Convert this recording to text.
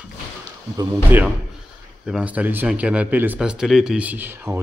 On peut monter, hein. Il avait installé ici un canapé, l'espace télé était ici, en haut.